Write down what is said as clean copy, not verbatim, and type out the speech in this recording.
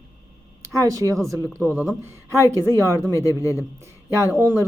Her şeye hazırlıklı olalım. Herkese yardım edebilelim. Yani onların